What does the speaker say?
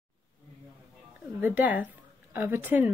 The Death of a Tin.